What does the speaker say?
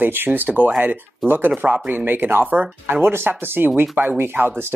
They choose to go ahead, look at a property and make an offer. And we'll just have to see week by week how this